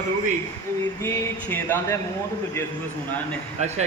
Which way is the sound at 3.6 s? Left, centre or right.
Right.